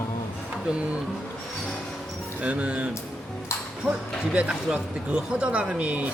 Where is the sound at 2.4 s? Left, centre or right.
Right.